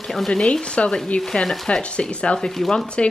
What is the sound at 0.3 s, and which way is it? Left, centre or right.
Speech, centre.